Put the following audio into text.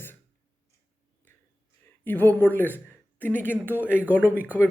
Ivo মোরালেস তিনি কিন্তু এই গণবিক্ষোভের।